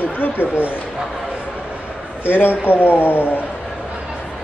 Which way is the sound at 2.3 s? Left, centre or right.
Left.